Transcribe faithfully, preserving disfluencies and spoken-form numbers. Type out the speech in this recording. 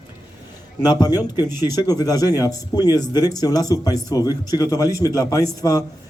Na pamiątkę dzisiejszego wydarzenia wspólnie z Dyrekcją Lasów Państwowych przygotowaliśmy dla Państwa